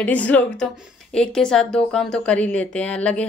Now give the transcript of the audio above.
Ladies लोग तो एक के साथ दो काम तो कर ही लेते हैं, लगे।